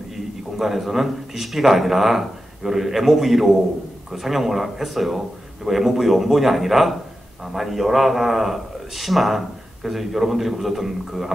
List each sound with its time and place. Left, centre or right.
0.6 s speech: centre